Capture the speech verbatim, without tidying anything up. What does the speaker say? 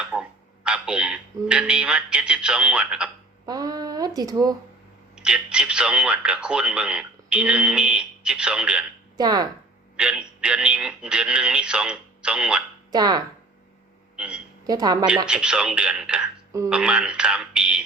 ผมครับผม อืม เดือนดีมาเจ็ดสิบสองงวดนะครับ ป้าดติโท เจ็ดสิบสองงวดกับคูณเบิ่งปีหนึ่งมีสิบสองเดือน จ้า เดือนเดือนนี้เดือนหนึ่งมีสองสองงวด จ้า อืม จะถามบัด เจ็ด นะ สิบสองเดือนก็ อืม ประมาณสามปี